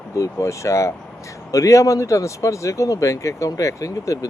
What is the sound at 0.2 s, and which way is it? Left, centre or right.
Speech, left.